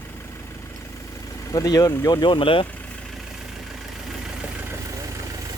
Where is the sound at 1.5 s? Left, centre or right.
Left.